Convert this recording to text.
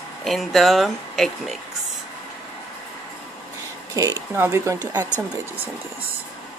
in the egg mix. Okay, now we're going to add some veggies in this.